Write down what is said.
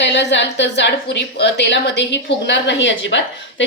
जाल तर जाड पुरी तेलामध्ये ही फुगणार नाही अजिबात.